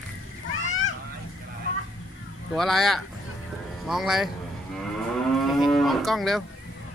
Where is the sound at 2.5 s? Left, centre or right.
Centre.